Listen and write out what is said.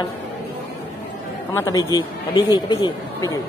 Come on, Tabigi. Tabigi, Tabigi, Tabigi.